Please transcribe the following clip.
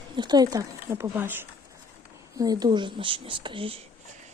Ніхто і так не побачить. Вони дуже смачні, скажіть.